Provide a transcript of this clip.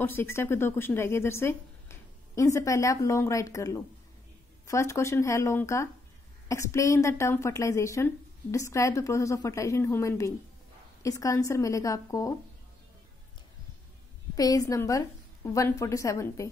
और 6 टाइप के दो क्वेश्चन रह गए इधर से, इनसे पहले आप लॉन्ग राइट कर लो। फर्स्ट क्वेश्चन है लॉन्ग का, explain the term fertilization, describe the process of fertilization in human being. इसका आंसर मिलेगा आपको पेज नंबर 147 पे।